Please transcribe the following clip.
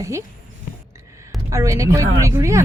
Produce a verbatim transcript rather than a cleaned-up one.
আহি। আৰু এনেকৈ ঘূৰি ঘূৰি।